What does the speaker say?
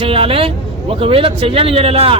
చేయాలి. ఒకవేళ చెయ్యని ఎడల.